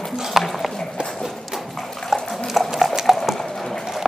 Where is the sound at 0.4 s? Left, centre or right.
Centre.